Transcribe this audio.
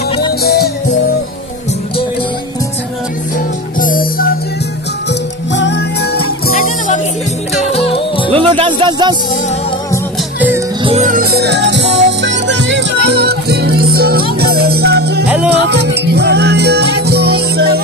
लु लु, dance dance dance. Hello.